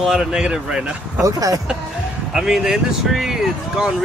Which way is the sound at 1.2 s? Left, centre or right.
Right.